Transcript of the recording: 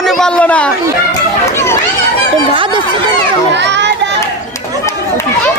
পারলো না।